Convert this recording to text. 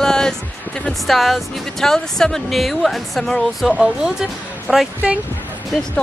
Different styles, and you could tell that some are new and some are also old, but I think this